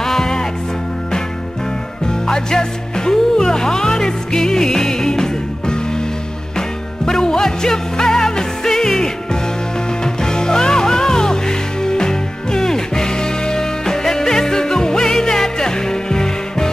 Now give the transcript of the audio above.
Acts are just foolhardy schemes. But what you fail to see, oh, that this is the way that.